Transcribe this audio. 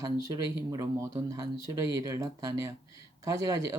한술의 힘으로 모든 한술의 일을 나타내어 가지가지.